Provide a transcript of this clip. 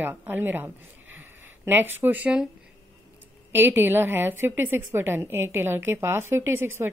Almirah. Next question, a tailor has 56 button. एक Taylor के पास 56।